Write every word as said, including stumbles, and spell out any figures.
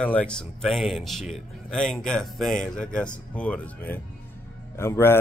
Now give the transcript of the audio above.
Like some fan shit. I ain't got fans, I got supporters, man. I'm riding.